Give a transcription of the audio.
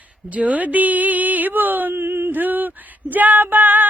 যদি বন্ধু যাবা।